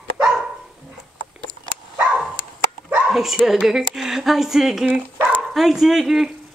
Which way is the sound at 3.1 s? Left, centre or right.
Centre.